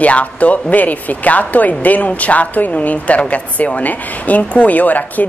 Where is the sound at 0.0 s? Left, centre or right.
Left.